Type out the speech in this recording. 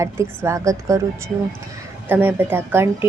હાર્દિક સ્વાગત કરું છું. તમે બધા.